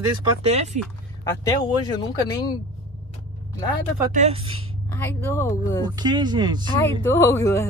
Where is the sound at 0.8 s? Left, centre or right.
Centre.